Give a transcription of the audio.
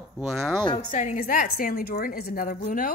Wow. How exciting is that? Stanley Jordan is another Bluno.